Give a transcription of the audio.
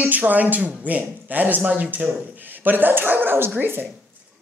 Trying to win. That is my utility. But at that time when I was griefing,